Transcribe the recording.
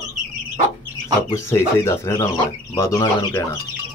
سب کجھ صحیح صحیح دس رہیا تہانوں میں، وادھو نہ مینوں کہنا۔